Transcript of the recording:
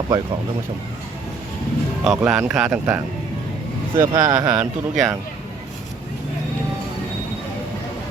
ปล่อยของท่านผู้ชม ออกร้านค้าต่างๆ เสื้อผ้าอาหารทุกๆอย่าง